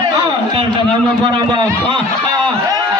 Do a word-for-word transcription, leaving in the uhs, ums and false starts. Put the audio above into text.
கரெக்டாக தான் போறான்பா. ஆ, ஆ.